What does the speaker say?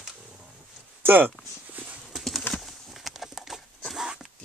Da.